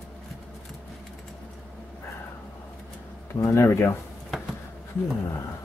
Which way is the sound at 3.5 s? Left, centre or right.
Left.